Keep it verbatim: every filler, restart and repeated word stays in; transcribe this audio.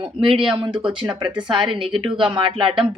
Media ముందుకొచ్చిన ప్రతిసారి నెగిటివ్గా మాట్లాడడం.